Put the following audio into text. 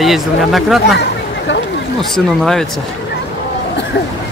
Ездил неоднократно. Ну, сыну нравится.